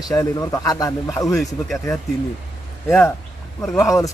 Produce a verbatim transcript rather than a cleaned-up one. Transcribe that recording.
Shaalayna marka waxaa dhahnay, maxaa u haysa dadka akhyaartiinii yaa? Marka waxa waa.